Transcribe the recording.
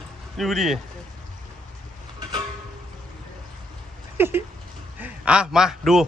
ดูดิ อ่ะ มาดู